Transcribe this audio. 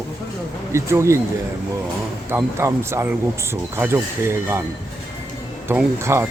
이쪽이 이제 뭐 땀땀 쌀국수, 가족회관, 동카.